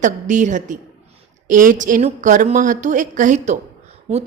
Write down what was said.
તકદીર હતી, એ જ એનું કર્મ હતું એ કહેતો. હું.